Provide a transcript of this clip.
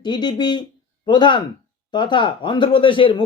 TDP প্রধান তথা অন্ধ্রপ্রদেশের।